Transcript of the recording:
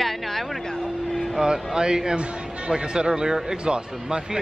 Yeah, no, I want to go. I am, like I said earlier, exhausted. My feet